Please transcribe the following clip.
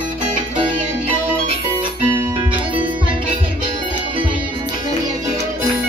Gloria a Dios. Con sus palmas, hermanos, acompáñanos. Gloria a Dios.